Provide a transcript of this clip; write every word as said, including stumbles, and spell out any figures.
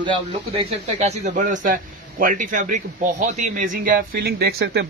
आप लुक देख सकते हैं कैसी जबरदस्त है, क्वालिटी फैब्रिक बहुत ही अमेजिंग है, फीलिंग देख सकते हैं।